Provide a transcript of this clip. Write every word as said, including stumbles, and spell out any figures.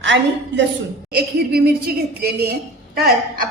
आणि लसूण, एक हिरवी मिरची घेतलेली आहे. तर.